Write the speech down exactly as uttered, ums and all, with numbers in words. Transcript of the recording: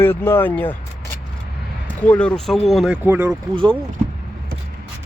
Поєднання кольору салону і кольору кузову.